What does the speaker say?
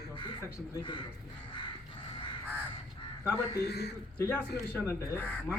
వస్తుంది, సెక్షన్ 3 కిందకి వస్తుంది. కాబట్టి మీకు తెలియాల్సిన విషయం ఏంటంటే మన